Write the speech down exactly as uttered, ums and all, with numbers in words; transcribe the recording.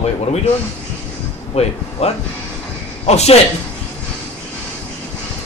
Wait, what are we doing? Wait, what? Oh shit!